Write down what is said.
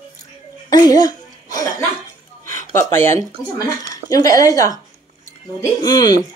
Ay, yeah. Wala na. Wa pa yan. Unsa man na? Yung kay Eliza. Lodi? Mm.